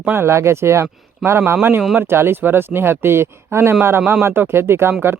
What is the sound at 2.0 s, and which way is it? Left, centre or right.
Speech, right.